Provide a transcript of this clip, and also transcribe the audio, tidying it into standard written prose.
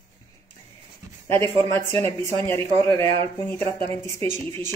La deformazione bisogna ricorrere a alcuni trattamenti specifici.